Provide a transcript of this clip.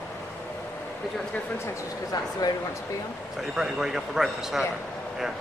But do you want to go front entrance because that's the road we want to be on? Is that your break where you go for breakfast there? Yeah. Yeah.